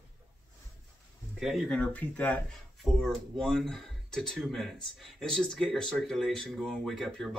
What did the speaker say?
Okay, you're gonna repeat that for 1 to 2 minutes. It's just to get your circulation going, wake up your body.